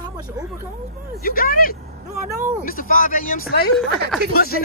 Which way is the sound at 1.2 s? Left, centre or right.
Left.